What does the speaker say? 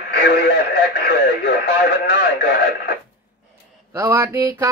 Juliet X-ray, you're 5 and 9, go ahead. สวัสดีคร